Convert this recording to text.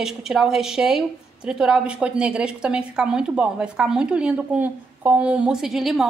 Tirar o recheio, triturar o biscoito negresco também fica muito bom. Vai ficar muito lindo com o mousse de limão.